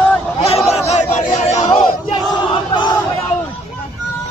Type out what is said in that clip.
خيبر خيبر يا يهود.